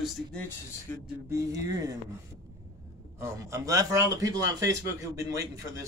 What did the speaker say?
Acoustic Nitch, it's good to be here, and I'm glad for all the people on Facebook who've been waiting for this.